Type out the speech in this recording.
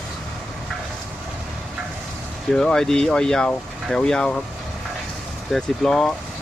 เจออ้อยดีอ้อยยาว แถวยาวครับ แต่10 ล้อ